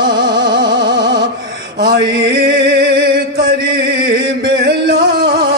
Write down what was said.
आई करीब।